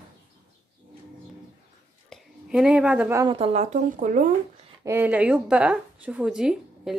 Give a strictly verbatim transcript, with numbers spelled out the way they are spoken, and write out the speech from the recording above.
هنا هي بعد بقى ما طلعتهم كلهم، آه العيوب بقى شوفوا دي.